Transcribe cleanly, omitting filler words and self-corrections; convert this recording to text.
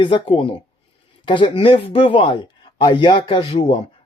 Закону. Каже, не вбивай. А я кажу вам,